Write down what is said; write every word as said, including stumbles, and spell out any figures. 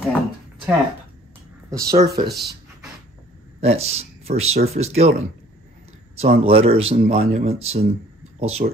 And tap the surface. That's for surface gilding. It's on letters and monuments and all sorts.